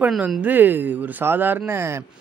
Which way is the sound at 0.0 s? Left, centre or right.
Centre.